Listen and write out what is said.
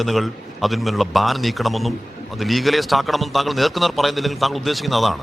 മരുന്നുകൾ അതിന്മേലുള്ള ബാൻ നീക്കണമെന്നും അത് ലീഗലൈസ്ഡ് ആക്കണമെന്നും താങ്കൾ നേർക്കുനേർ പറയുന്നില്ലെങ്കിൽ താങ്കൾ ഉദ്ദേശിക്കുന്ന അതാണ്.